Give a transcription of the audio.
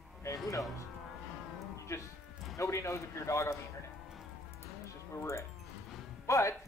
Okay, who knows? Nobody knows if you're a dog on the internet. That's just where we're at. But